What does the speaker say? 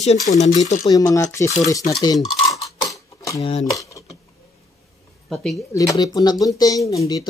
Yun po, nandito po yung mga accessories natin. Yan. Pati libre po na gunting, nandito.